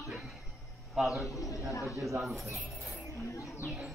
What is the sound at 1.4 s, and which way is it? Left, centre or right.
Speech, left.